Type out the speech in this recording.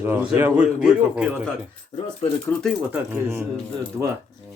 Вже Да, я були вірьовки, отак викопав таке. раз перекрутив, отак два.